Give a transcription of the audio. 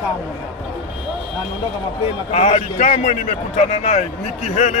Na ameondoka mapema. Ally Kamwe nimekutana naye ni kihele.